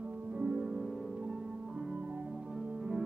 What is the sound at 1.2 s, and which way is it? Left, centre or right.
Music, centre.